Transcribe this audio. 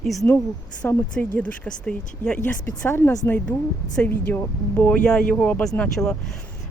І знову саме цей дідушка стоїть. Я спеціально знайду це відео, бо я його обозначила.